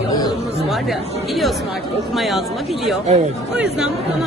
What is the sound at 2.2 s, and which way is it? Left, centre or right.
Speech, centre.